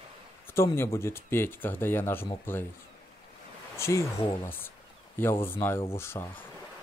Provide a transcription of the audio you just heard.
Кто мне будет петь, когда я нажму play? Чей голос я узнаю в ушах?